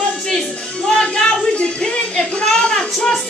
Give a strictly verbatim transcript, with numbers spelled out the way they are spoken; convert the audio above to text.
of Jesus. Lord God, we depend and put all our trust.